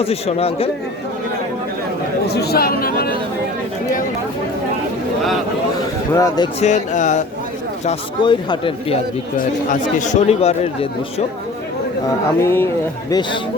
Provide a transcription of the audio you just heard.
2500 না আঙ্কেল? আপনারা দেখছেন চাঁচকৈড় হাটের পেঁয়াজ বিক্রয়ের আজকে শনিবারের যে দৃশ্য। আমি বেশ